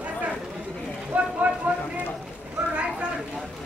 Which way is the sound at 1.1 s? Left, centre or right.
Right.